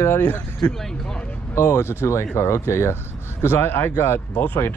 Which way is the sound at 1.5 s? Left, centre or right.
Left.